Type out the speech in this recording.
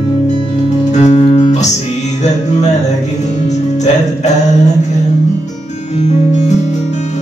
A szíved melegét tedd el nekem.